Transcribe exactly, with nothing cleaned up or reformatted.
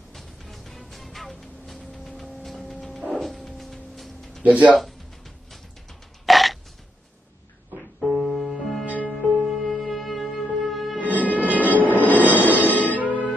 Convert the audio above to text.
Được chưa?